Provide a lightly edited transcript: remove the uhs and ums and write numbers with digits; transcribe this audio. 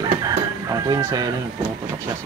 Ang queen cell, pumuputok siya.